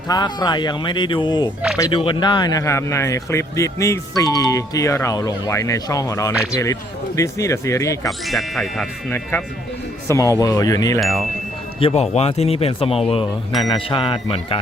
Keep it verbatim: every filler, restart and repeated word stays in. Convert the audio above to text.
ถ้าใครยังไม่ได้ดูไปดูกันได้นะครับ ในคลิป Disney Sea ที่เราลงไว้ในช่องของเราใน playlist Disney The Series กับแจ็คไข่ทัศนะครับ Small World อยู่นี่แล้ว อย่าบอกว่าที่นี่เป็น Small World นานาชาติเหมือนกัน